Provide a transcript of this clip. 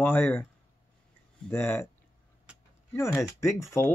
Wire that, you know, it has big folds.